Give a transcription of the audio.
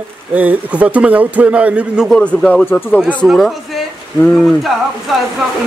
Kuva tumenya aho utuye n'ubworozi bwawe, tuba tuza gusura. Urakoze, n'ubutaha uzaza.